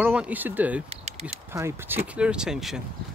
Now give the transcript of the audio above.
What I want you to do is pay particular attention